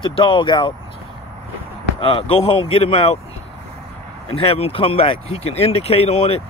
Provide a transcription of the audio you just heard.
The dog out, go home, get him out, and have him come back. He can indicate on it.